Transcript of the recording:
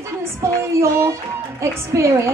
Didn't spoil your experience.